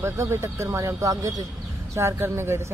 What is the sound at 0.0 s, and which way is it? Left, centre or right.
Speech, right.